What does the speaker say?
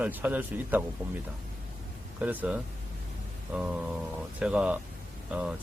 찾을 수 있다고 봅니다. 그래서 제가